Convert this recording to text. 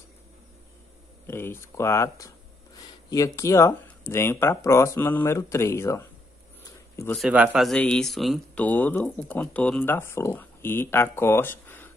3, 4. E aqui, ó, venho para a próxima, número 3, ó. E você vai fazer isso em todo o contorno da flor. E a coxa.